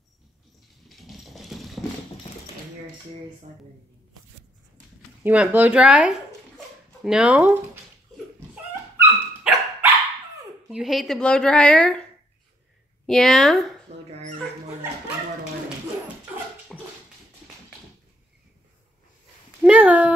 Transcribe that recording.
I hear a serious like enemy. You want blow dry? No? You hate the blow dryer? Yeah? Blow dryer is more mortal enemy. Mellow.